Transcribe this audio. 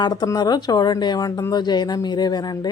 ఆడుతున్నారు చూడండి, ఏమంటుందో జైనా మీరే వినండి.